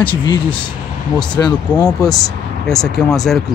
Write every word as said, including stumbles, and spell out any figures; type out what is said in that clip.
Vídeos mostrando Compass. Essa aqui é uma zero.